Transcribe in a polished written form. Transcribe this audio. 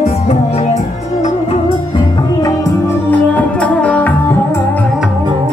Bayangku tiada.